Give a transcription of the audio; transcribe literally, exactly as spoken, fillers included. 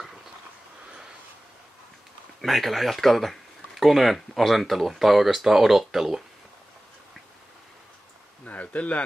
Meikälä jatkaa tätä koneen asentelua tai oikeastaan odottelua. Näytellään.